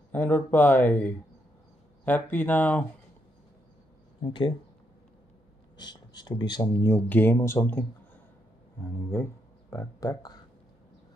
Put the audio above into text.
Android Pie, happy now. Okay, this looks to be some new game or something. Anyway, back.